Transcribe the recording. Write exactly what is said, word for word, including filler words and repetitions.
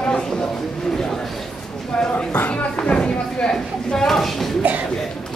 右まっすぐ、右まっすぐ。